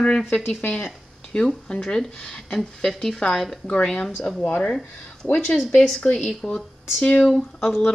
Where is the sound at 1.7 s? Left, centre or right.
Left.